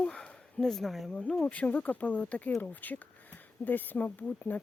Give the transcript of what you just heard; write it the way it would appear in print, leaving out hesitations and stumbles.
Не знаємо. Ну, в общем, викопали отакий ровчик. Десь, мабуть, на